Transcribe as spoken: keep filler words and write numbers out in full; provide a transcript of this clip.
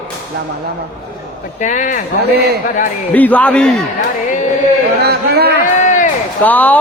လာမလာမ ပတန်းခေါင်းလေးဖတ်ထားတယ် ပြီးသွားပြီ ထားတယ် ကောင်း။